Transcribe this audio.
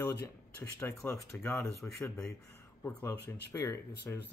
Diligent to stay close to God as we should be. We're close in spirit. It says.